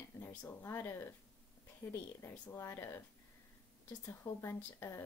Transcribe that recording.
There's a lot of pity. There's a lot of just a whole bunch of